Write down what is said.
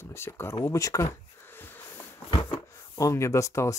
Вся коробочка. Он мне достался.